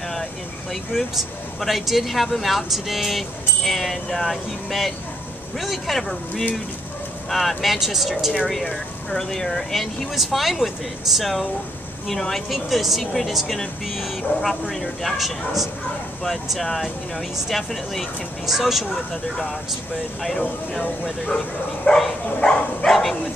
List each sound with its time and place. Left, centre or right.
0.1 s speech: centre
20.2 s speech: centre
21.8 s bow-wow: centre
22.5 s dog: centre